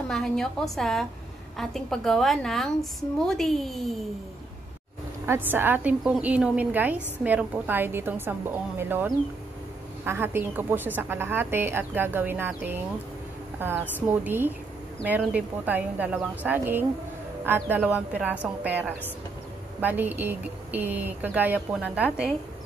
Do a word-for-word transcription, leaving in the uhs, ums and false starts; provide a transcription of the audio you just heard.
Samahan niyo ako sa ating paggawa ng smoothie. At sa ating pong inumin guys, meron po tayo ditong isang buong melon. Hahatiin ko po siya sa kalahati at gagawin nating uh, smoothie. Meron din po tayong dalawang saging at dalawang pirasong peras. Bali, i- i- kagaya po ng dati.